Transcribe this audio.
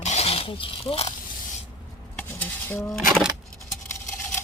이렇게 해주고 이것도.